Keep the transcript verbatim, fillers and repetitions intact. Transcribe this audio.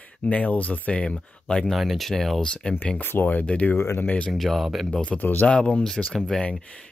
nails a theme like Nine Inch Nails and Pink Floyd. They do an amazing job in both of those albums, just conveying